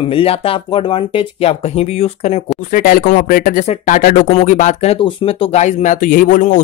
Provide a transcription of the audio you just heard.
मिल जाता है आपको एडवांटेज कि आप कहीं भी यूज करें। दूसरे टेलीकॉम ऑपरेटर जैसे टाटा डोकोमो की बात करें तो उसमें तो गाइज मैं तो यही बोलूंगा।